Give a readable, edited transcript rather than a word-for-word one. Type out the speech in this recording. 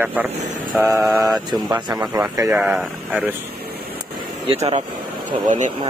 Jumpa sama keluarga ya harus ya cara Jawa.